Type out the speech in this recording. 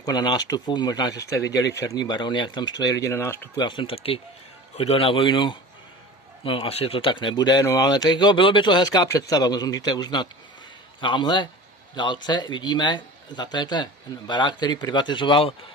Jako na nástupu, možná, že jste viděli Černý barony, jak tam stojí lidi na nástupu, já jsem taky chodil na vojnu, no asi to tak nebude, no ale tak jo, bylo by to hezká představa, musíte uznat. Tamhle v dálce vidíme, za to je ten barák, který privatizoval.